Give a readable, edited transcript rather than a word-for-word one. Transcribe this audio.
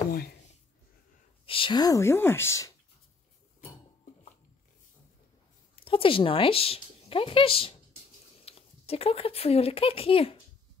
Mooi. Zo, jongens. Dat is nice. Kijk eens. Wat ik ook heb voor jullie. Kijk hier.